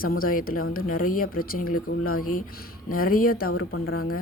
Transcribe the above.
சமுதாயத்தில் வந்து நிறைய பிரச்சனைகளுக்கு உள்ளாகி நிறைய தவறு பண்ணுறாங்க.